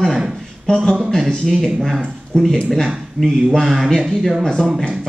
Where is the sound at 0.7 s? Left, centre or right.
Centre.